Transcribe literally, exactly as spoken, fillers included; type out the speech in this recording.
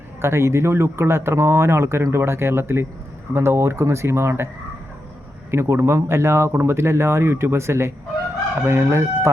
കാരണം ഇതിലും ലുക്കുള്ള എത്രമാനം ആൾക്കാരുണ്ട് ഇവിടെ കേരളത്തിൽ. അപ്പോൾ എന്താ ഓർക്കൊന്നും സിനിമ വേണ്ടേ? പിന്നെ കുടുംബം, എല്ലാ കുടുംബത്തിലെല്ലാവരും യൂട്യൂബേഴ്സ് അല്ലേ? അപ്പോൾ നിങ്ങൾ.